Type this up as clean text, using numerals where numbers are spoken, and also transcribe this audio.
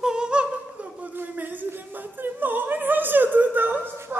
Dopo 2 mesi de matrimonio, so tuta